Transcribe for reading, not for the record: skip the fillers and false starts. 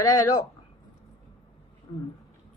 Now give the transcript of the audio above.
ได้เลยลูก